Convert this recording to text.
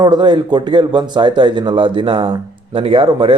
ನೋಡಿದ್ರೆ ಇಲ್ಲಿ ಕೊಟ್ಟಿಗೆಯಲ್ಲಿ ಬಂದು ಸಾಯ್ತಾ ಇದ್ದೀನಲ್ಲ ದಿನ, ನನಗೆ ಯಾರು ಮರ್ಯಾದೆ.